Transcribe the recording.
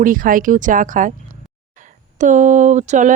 মুড়ি খায়, কেউ চা খায়। তো চলো।